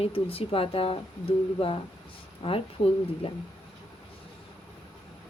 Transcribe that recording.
তুলসী পাতা, দূর্বা আর ফুল দিলাম।